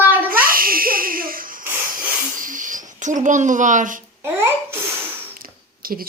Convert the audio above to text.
Var, uçabiliyor. Turbon mu var? Evet. Kedi.